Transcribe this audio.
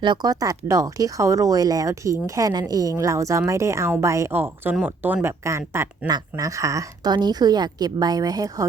แล้วก็ตัดดอกที่เขาโรยแล้วทิ้งแค่นั้นเอง เราจะไม่ได้เอาใบออกจนหมดต้นแบบการตัดหนักนะคะ ตอนนี้คืออยากเก็บใบไว้ให้เขา